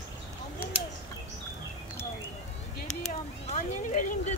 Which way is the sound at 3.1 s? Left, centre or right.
Left.